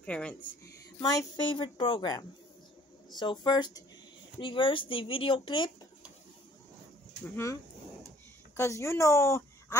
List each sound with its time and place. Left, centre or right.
0.0 s speech: centre
0.4 s speech: centre
8.5 s a woman's voice: centre